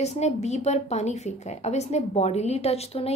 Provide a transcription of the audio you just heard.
इसने बी पर पानी फेंका है। अब इसने बॉडीली टच तो नहीं।